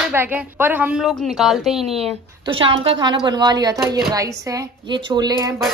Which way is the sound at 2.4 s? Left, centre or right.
Right.